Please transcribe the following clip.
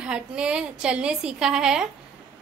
हटने चलने सीखा है।